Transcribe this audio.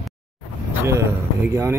자, 여기 안에.